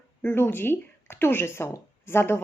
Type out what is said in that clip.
Ludzi, którzy są zadowoleni.